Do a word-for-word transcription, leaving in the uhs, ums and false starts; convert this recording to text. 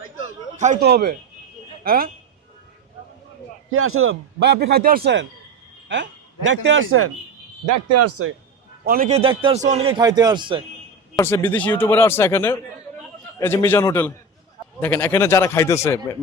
খাইতে হবে। হ্যাঁ, কি আসছে ভাই? আপনি খাইতে আসছেন? হ্যাঁ, দেখতে আসছেন? দেখতে আসছে। অনেকেই দেখতে আসছে, অনেকে খাইতে আসছে। আসছে বিদেশি ইউটিউবার আসছে এখানে। এই যে মিজান হোটেল দেখেন, এখানে যারা খাইতেছে।